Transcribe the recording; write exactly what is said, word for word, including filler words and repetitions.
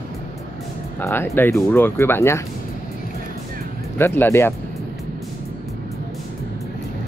Đấy, đầy đủ rồi quý bạn nhé. Rất là đẹp.